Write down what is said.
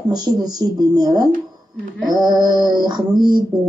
mačči d netta i d-imiren. Ixdem-iyi-d